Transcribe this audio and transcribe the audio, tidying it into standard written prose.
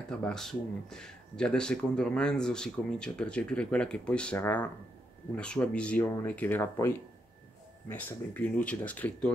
A Barsoom. Già dal secondo romanzo si comincia a percepire quella che poi sarà una sua visione, che verrà poi messa ben più in luce da scrittori.